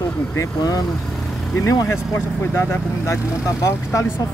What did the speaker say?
Algum tempo, ano, e nenhuma resposta foi dada à comunidade de Montabarro, que está ali sofrendo.